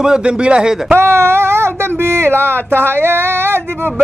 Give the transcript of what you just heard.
Dembiilaheeda dembiilaa tahay dib.